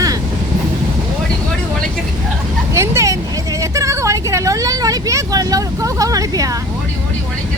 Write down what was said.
ஓடி ஓடி உழைக்கிறேன். எத்தனை பக்கம் உழைக்கிற? லொல்லல் உழைப்பியா, கோ கோ உழைப்பியா? ஓடி ஓடி.